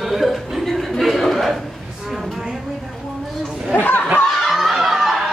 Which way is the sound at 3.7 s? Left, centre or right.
Left.